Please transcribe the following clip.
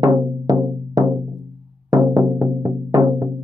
(no speech)